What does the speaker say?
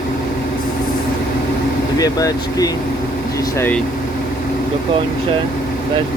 Dwie beczki. Dzisiaj dokończę. Też.